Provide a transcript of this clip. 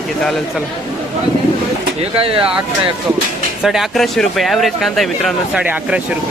ठीक आहे, चालेल, चला. हे काय 1151. 1150 रुपये ॲव्हरेज कांदा आहे मित्रांनो, 1150 रुपये.